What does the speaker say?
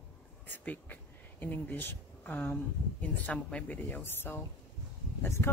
speak in English in some of my videos. So let's go.